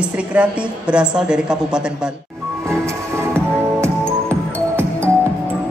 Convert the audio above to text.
Industri kreatif berasal dari Kabupaten Bantul.